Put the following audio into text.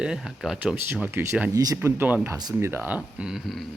아까 좀 시중학교 한 20분 동안 봤습니다.